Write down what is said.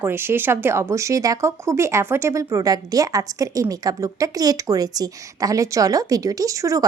করে শেষ অবধি অবশ্যই দেখো। খুবই অ্যাফোর্ডেবল প্রোডাক্ট দিয়ে আজকের এই মেকআপ লুকটা ক্রিয়েট করেছি। তাহলে চলো ভিডিওটি শুরু।